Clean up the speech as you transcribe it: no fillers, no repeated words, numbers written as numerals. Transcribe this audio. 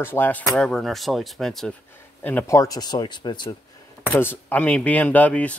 last forever and they're so expensive, and the parts are so expensive. Because, I mean, BMWs,